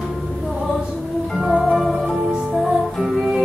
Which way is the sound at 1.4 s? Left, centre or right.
Centre.